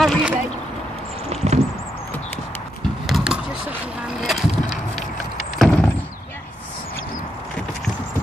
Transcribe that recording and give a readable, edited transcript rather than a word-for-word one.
Just so you hand it. Yes.